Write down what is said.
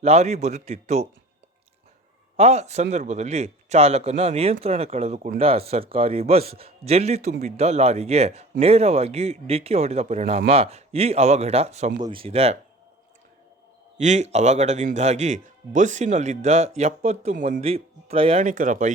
Lorry ಬರುತ್ತಿತ್ತು. ಆ ಸಂದರ್ಭದಲ್ಲಿ ಚಾಲಕನ ನಿಯಂತ್ರಣ ಕಳೆದುಕೊಂಡ ಸರ್ಕಾರಿ ಬಸ್ ಜಲ್ಲಿ ತುಂಬಿದ್ದ ಲಾರಿಗೆ ನೇರವಾಗಿ ಡಿಕ್ಕಿ ಹೊಡೆದ ಪರಿಣಾಮ ಈ ಅವಘಡ ಸಂಭವಿಸಿದೆ. ಈ ಅವಘಡದಿಂದಾಗಿ ಬಸ್ಸಿನಲ್ಲಿದ್ದ 70 ಮಂದಿ ಪ್ರಯಾಣಿಕರ ಪೈಕಿ.